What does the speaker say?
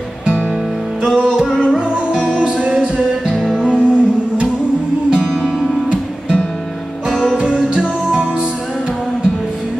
Throwing roses at the moon, overdosing on perfume.